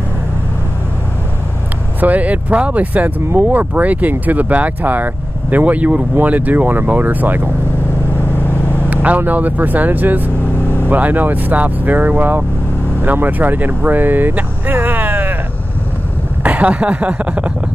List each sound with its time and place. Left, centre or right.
2.0 s speech: right
8.3 s vehicle: left
8.9 s speech: right
16.4 s speech: right